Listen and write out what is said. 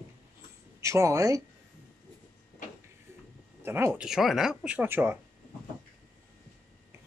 Try. Don't know what to try now. What should I try?